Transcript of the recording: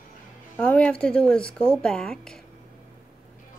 All we have to do is go back.